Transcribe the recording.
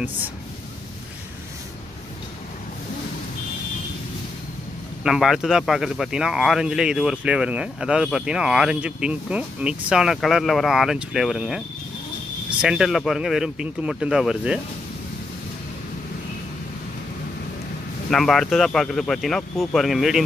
நம்ம அடுத்ததாக பார்க்குறது பார்த்தீங்கன்னா ஆரஞ்சில் இது ஒரு ஃப்ளேவருங்க. அதாவது பார்த்தீங்கன்னா ஆரஞ்சு பிங்க்கும் மிக்ஸ் ஆன கலரில் வர ஆரஞ்சு ஃப்ளேவருங்க. சென்டரில் பாருங்கள் வெறும் பிங்க்கு மட்டும்தான் வருது. நம்ம அடுத்ததாக பார்க்குறது பார்த்தீங்கன்னா பூ பாருங்கள், மீடியம்.